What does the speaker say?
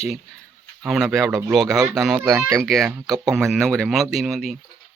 હમણાં ભાઈ આપણા બ્લોગ આવતા નહોતા, કેમ કે કપ્પામાં નવરે મળતી નહોતી.